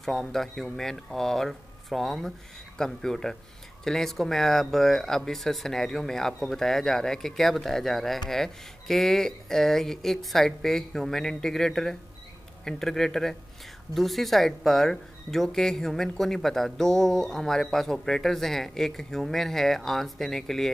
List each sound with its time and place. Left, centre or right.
0.0 s speech: centre